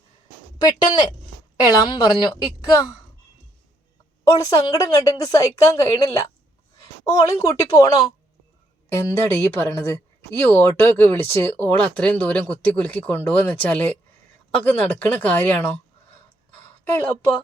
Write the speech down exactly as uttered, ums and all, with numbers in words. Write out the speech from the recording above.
പെട്ടെന്ന് എളാമ പറഞ്ഞു, ഇക്ക, ഓളെ സങ്കടം കണ്ടെനിക്ക് സഹിക്കാൻ കഴിയണില്ല, ഓളെയും കൂട്ടി പോണോ? എന്താടി ഈ പറയണത്? ഈ ഓട്ടോ ഒക്കെ വിളിച്ച് ഓൾ അത്രയും ദൂരം കുത്തി കുലുക്കി കൊണ്ടുപോകാന്ന് വെച്ചാല് അതൊക്കെ നടക്കണ കാര്യമാണോ? എളാപ്പ.